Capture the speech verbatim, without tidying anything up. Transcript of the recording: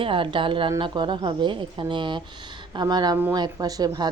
আর ডাল রান্না করা হবে। এখানে আমার আম্মু এক পাশে ভাত।